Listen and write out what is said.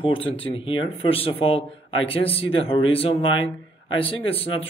Important in here. First of all, I can see the horizon line. I think it's not